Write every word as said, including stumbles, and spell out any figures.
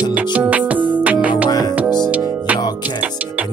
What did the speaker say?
Tell the truth in my rhymes. Y'all cats.